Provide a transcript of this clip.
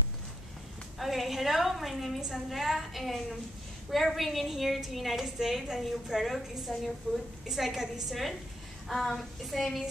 Okay, hello, my name is Andrea, and we are bringing here to United States a new product. It's a new food. It's like a dessert. Its name is